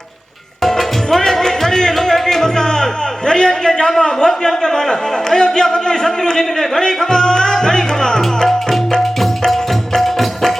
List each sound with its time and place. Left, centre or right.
0.6 s music: centre
3.8 s a man's voice: centre
8.9 s music: centre
9.5 s music: centre